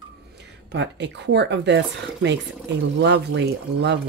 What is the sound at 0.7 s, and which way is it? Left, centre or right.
Speech, right.